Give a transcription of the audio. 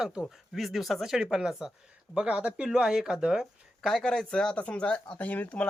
सांगतो 20 दिवसाचा शेळीपालनाचा. बघा, आता पिल्लू आहे एखादं, काय करायचं आता? समजा आता हे मी तुम्हाला.